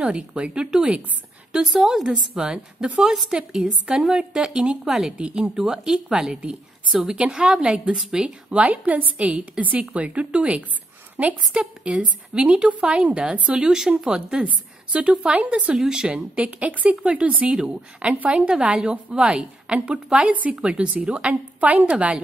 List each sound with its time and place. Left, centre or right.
0.0 s a woman's voice: right
8.5 s a woman's voice: right
15.7 s a woman's voice: centre
16.3 s a woman's voice: right
18.1 s a woman's voice: right
19.1 s a woman's voice: right